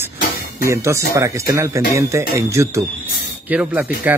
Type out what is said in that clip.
Y entonces para que estén al pendiente en YouTube. Quiero platicar.